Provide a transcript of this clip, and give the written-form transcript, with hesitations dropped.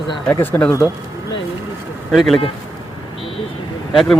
ಯಾಕೆ ಇಸ್ಕೊಂಡೆ ದುಡ್ಡು? ಹೇಳಿ ಕೇಳಿಕೆ. ಯಾಕ್ರಿ?